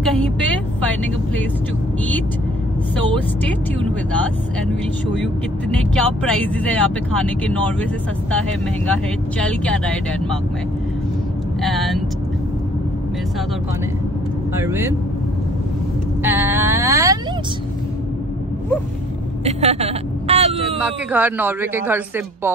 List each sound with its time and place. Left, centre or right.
0.0 s vehicle: centre
5.2 s speech: centre
8.8 s speech: centre
11.6 s speech: centre
14.7 s a woman's voice: centre
16.2 s vehicle: centre
19.4 s vehicle: centre
20.8 s a woman's voice: centre